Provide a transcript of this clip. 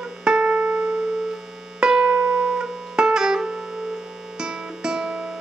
(no speech)